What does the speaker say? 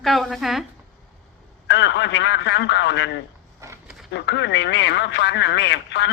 9นะคะ เออคนสิมาก39นั่นเมื่อคืนนี่แม่มาฝันน่ะแม่ฝัน